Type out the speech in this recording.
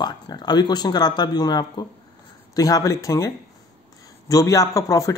Partner. अभी question कराता भी हूं मैं आपको। तो यहाँ पे लिखेंगे जो भी आपका प्रॉफिट।